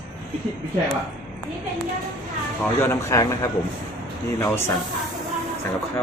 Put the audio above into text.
ไม่ใช่ว่ะ นี่เป็นยอดน้ำค้าง อ๋อยอดน้ำค้างนะครับผม นี่เราสั่งกับข้าว